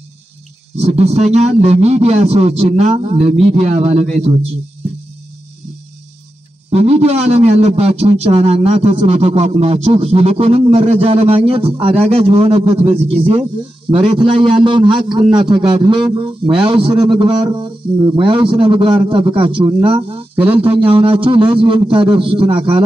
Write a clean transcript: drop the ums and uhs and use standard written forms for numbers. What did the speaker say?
ስድስተኛ፣ ለሚዲያ ሰዎችና ለሚዲያ ባለቤቶች። በሚዲያው ዓለም ያለባችሁን ጫናና ተጽዕኖ ተቋቁማችሁ ይልቁንም መረጃ ለማግኘት አዳጋች በሆነበት በዚህ ጊዜ መሬት ላይ ያለውን ሀቅና ተጋድሎ ሙያዊ ስነ ምግባርን ጠብቃችሁና ገለልተኛ ሆናችሁ ለሕዝብ የምታደርሱትን አካላት።